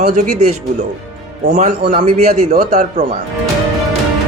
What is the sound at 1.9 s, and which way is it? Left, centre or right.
Speech, right.